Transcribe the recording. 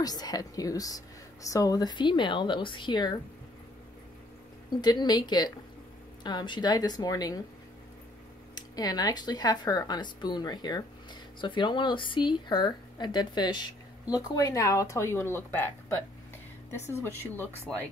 Sad news. So the female that was here didn't make it. She died this morning, and I actually have her on a spoon right here. So if you don't want to see her, a dead fish, look away now. I'll tell you when to look back. But this is what she looks like.